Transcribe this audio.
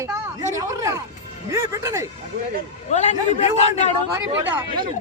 నేను ఎవరిని? మీ బిడ్డని. నేను మీ వాడిని. నేను.